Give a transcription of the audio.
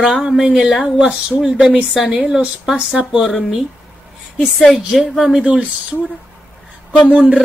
Derrama en el agua azul de mis anhelos pasa por mí y se lleva mi dulzura como un.